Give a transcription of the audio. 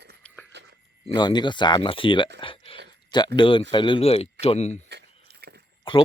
นอนนี้ก็3 นาทีแล้ว จะเดินไปเรื่อยๆ จน ครบ